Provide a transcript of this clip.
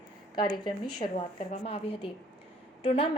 કાર્યક્રમની શરૂઆત કરવામાં આવી હતી. ટુર્નામેન્ટ.